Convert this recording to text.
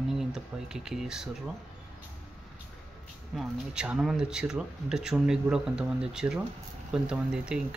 ఇంత పైకి ఎక్కి చేస్తుర్రు. మార్నింగ్ చాలా మంది వచ్చిర్రు. అంటే చూడనీకి కూడా కొంతమంది వచ్చిర్రు, కొంతమంది అయితే ఇంకా.